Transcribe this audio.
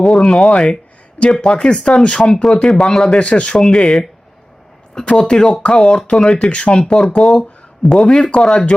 খবর নয় যে পাকিস্তান সম্প্রতি বাংলাদেশের সঙ্গে প্রতিরক্ষা অর্থনৈতিক সম্পর্ক গভীর করার।